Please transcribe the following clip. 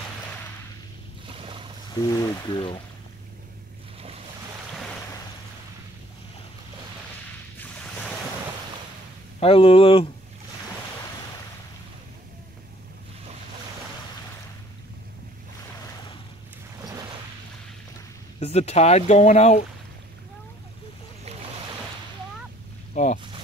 Good girl. Hi, Lulu. Is the tide going out? No. Oh.